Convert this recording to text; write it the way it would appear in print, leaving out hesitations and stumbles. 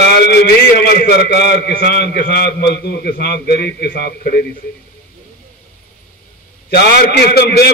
काल में भी हमारी सरकार किसान के साथ, मजदूर के साथ, गरीब के साथ खड़े रही। चार किस्त दे।